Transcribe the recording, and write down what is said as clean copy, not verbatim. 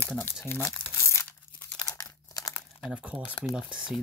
Open up Team Up. And of course, we love to see